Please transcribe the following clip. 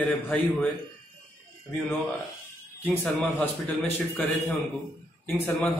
मेरे भाई हुए, अभी उन्होंने किंग सलमान हॉस्पिटल में शिफ्ट करे थे उनको। किंग सलमान।